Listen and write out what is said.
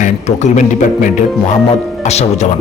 And procurement ডিপার্টমেন্টের মোহাম্মদ আশরাফুজ্জামান।